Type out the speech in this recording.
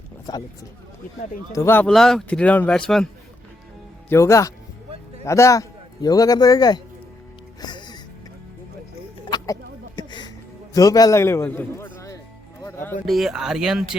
चालत चल. तो बा आपला three round batsman yoga. दादा, योगा करतो काय? काय झोप यायला लागले बोलतो. आर्यनचे.